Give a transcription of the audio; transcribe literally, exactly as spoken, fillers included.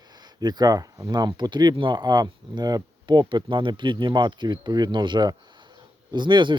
яка нам потрібна, а е, попит на неплідні матки, відповідно, вже знизився.